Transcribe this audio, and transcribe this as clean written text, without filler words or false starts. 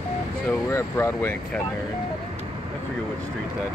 So we're at Broadway and Kettner, and I forget which street that